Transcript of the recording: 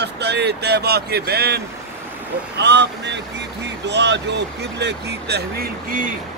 रास्ता तैबा के बैन, और आपने की थी दुआ जो किबले की तहवील की।